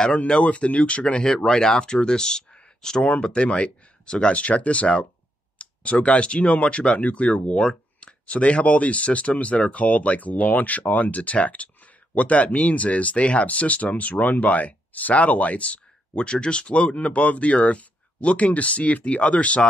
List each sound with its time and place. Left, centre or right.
0.3 s speech: left
1.2 s speech: centre
3.2 s speech: left
4.3 s speech: left
5.6 s clicking: left
6.1 s speech: left
14.2 s speech: left
16.2 s speech: left
16.9 s speech: left